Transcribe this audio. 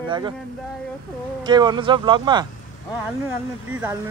के भन्नु छ भ्लगमा? हाल्नु हाल्नु, प्लिज हाल्नु।